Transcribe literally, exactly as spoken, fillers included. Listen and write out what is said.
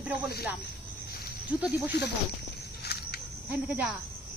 বেরো বলে দিলাম, জুতো দিয়ে বসিয়ে দেবো, এখান থেকে যা।